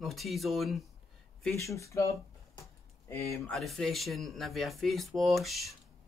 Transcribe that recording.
No T-zone facial scrub, a refreshing Nivea face wash.